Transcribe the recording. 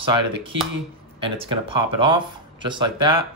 Side of the key, and it's gonna pop it off just like that.